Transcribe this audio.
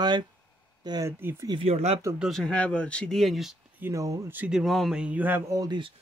That if your laptop doesn't have a CD and you know, cdrom, and you have all these